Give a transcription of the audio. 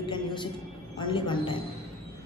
You can use it only one time.